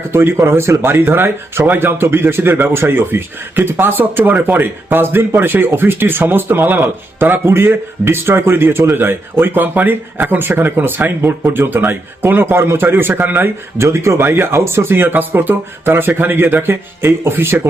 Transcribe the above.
তৈরি করা হয়েছিল বারিধারায়, সবাই জানতো বিদেশিদের ব্যবসায়ী অফিস। কিন্তু 5 অক্টোবরের পরে 5 দিন পরে সেই অফিসটির সমস্ত মালামাল তারা পুড়িয়ে ডিস্ট্রয় করে দিয়ে চলে যায়। ওই কোম্পানির এখন সেখানে কোনো সাইনবোর্ড পর্যন্ত নাই, কোনো কর্মচারীও সেখানে নাই। যদি কেউ বাইরে আউটসোর্সিং এর কাজ করতো, তারা সেখানে গিয়ে দেখে এই অফিসে।